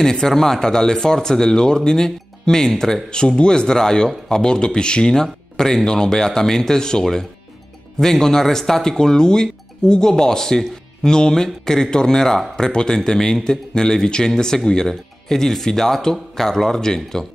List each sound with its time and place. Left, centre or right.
0.0 s speech: centre